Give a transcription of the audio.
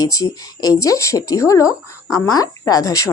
এই যে সেটি হলো আমার রাধা।